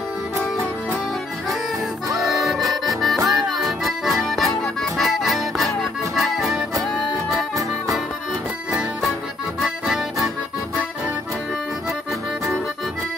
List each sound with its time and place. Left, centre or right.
2.1 s accordion: centre
9.6 s music: centre